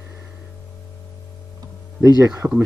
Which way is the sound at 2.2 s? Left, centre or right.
Right.